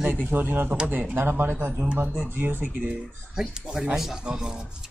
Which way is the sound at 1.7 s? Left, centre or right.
Right.